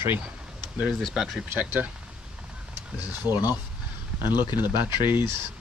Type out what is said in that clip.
There is this battery protector. This has fallen off, and looking at the batteries,